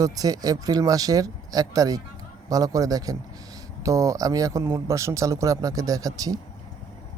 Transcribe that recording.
হচ্ছে এপ্রিল মাসের 1 তারিখ, ভালো করে দেখেন। তো আমি এখন মুড ভার্সন চালু করে আপনাকে দেখাচ্ছি।